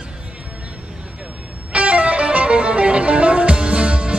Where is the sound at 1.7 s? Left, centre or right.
Right.